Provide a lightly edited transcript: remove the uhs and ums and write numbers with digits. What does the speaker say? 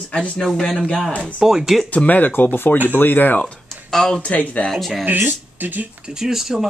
I just know random guys. Boy, get to medical before you bleed out. I'll take that chance. Did you just steal my